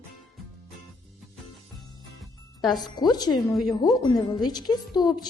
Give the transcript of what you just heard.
Та скочуємо його у невеличкий стовпчик.